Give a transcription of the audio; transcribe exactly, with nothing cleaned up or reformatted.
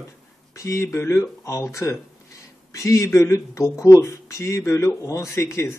Pi bölü altı, pi bölü dokuz, pi bölü on sekiz.